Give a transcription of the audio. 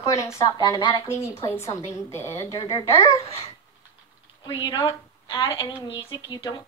Recording stopped automatically. We played something. Where you don't add any music, you don't.